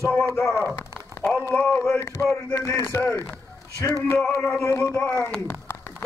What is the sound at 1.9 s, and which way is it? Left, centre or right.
A man's voice, left.